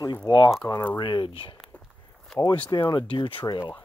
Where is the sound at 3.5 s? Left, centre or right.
Left.